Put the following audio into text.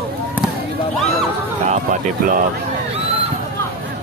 Dapat diblok.